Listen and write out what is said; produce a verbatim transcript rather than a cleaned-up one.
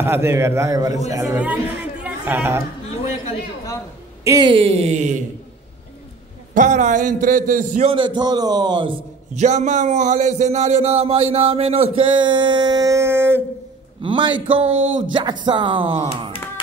De verdad me parece algo. Ajá. Y yo voy a calificar. Y para entretención de todos, llamamos al escenario nada más y nada menos que Michael Jackson.